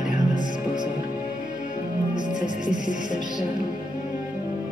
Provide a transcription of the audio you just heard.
Dala pozor, z cesty si sešel.